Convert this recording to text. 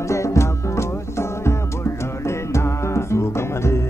So kamalen.